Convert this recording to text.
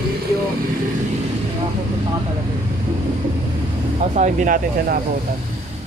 Video. Kaya pupunta ka talaga. Kasi hindi natin siya naabutan.